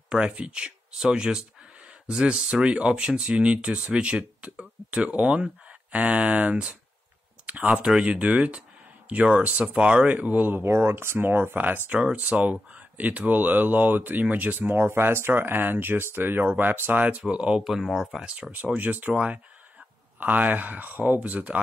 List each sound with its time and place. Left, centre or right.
0.3 s speech: right
10.0 s speech: right
10.7 s speech: right
11.9 s speech: right
17.0 s speech: right
17.6 s speech: centre
18.2 s speech: right
18.5 s speech: right
20.2 s speech: right